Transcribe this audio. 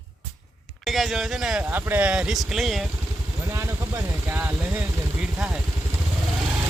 Guys, હવે છે ને આપણે રિસ્ક લઈએ. મને આનો ખબર છે કે આ લહે છે, ભીડ થાય.